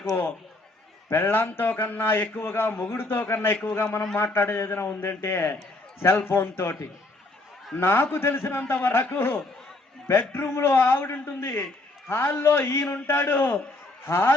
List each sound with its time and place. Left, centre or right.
1.1 s a man's voice: left
7.8 s a man's voice: left